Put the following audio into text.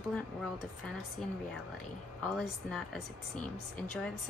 Turbulent world of fantasy and reality. All is not as it seems. Enjoy this.